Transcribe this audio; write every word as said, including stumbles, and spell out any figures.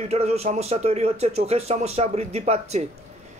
ইউটেরাসের সমস্যা তৈরি হচ্ছে, চোখের সমস্যা বৃদ্ধি পাচ্ছে।